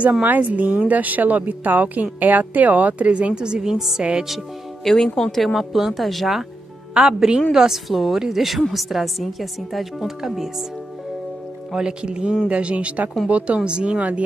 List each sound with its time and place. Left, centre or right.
0.2 s a woman's voice: right; by 4.0 s centre
4.0 s a woman's voice: centre
4.8 s a woman's voice: centre
6.9 s a woman's voice: centre
11.7 s a woman's voice: centre